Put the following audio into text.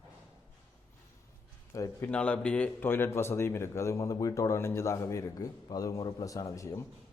பின்னால் அப்படியே டாய்லெட் வசதியும் இருக்குது. அதுவும் வந்து வீட்டோட இணைஞ்சதாகவே இருக்குது. அதுவும் ஒரு ப்ளஸ்ஸான விஷயம்.